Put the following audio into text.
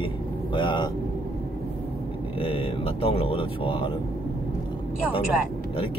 去下麥當勞嗰度坐下咯。右轉。有啲。